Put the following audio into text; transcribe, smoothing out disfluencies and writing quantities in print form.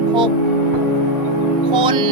6 คน